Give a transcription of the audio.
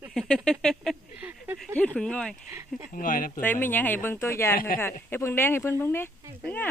เฮ็ดผึ่งง่อย ง่อยนะ ใส่ไม่ยังให้เบิ่งตัวอย่างค่ะเฮ็ดผึ่งแดงให้เพิ่นเบิ่งแหน่งา